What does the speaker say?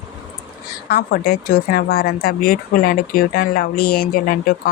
ఆ ఫొటోస్ చూసిన వారంతా beautiful and cute and lovely angel అంటూ.